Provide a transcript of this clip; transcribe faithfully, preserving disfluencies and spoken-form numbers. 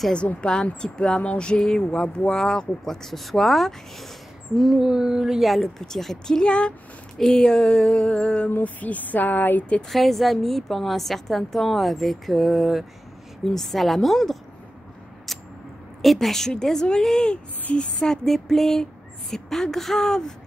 Si elles n'ont pas un petit peu à manger ou à boire ou quoi que ce soit. Nous, il y a le petit reptilien. Et euh, mon fils a été très ami pendant un certain temps avec euh, une salamandre. Eh ben, je suis désolée, si ça déplaît, c'est pas grave.